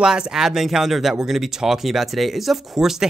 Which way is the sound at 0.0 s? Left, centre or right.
Centre.